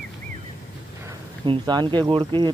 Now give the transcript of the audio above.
इंसान के गुण की।